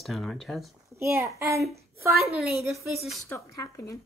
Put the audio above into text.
Down, right, Chaz? Yeah, and finally the fizz has stopped happening.